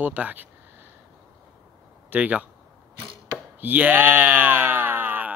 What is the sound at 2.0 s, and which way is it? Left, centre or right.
Speech, centre.